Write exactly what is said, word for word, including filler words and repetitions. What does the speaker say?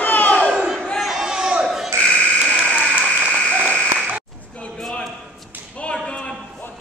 Let's go, Don. Hard, Don.